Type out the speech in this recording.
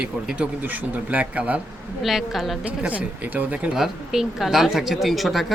এটাও কিন্তু সুন্দর black colour. Black colour দেখেছেন? ঠিক আছে, এটাও দেখেন কালার। Pink colour. দাম থাকছে 300 টাকা।